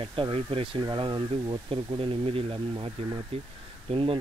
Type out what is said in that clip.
கெட்ட வைப்ரேஷன் வளம் வந்து ஒருத்தர் கூட நிம்மதி இல்லாமல் மாற்றி மாற்றி துன்பம்.